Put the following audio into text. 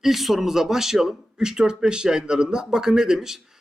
İlk sorumuza başlayalım. 3-4-5 yayınlarında. Bakın ne demiş?